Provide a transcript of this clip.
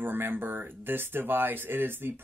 Remember this device. It is the